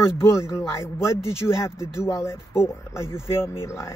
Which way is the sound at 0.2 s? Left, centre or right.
Centre.